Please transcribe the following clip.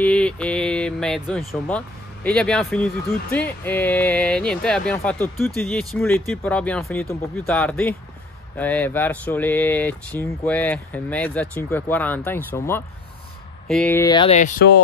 E mezzo, insomma, e li abbiamo finiti tutti. E niente, abbiamo fatto tutti i 10 muletti, però abbiamo finito un po' più tardi, verso le 5 e mezza, 5:40, insomma. E adesso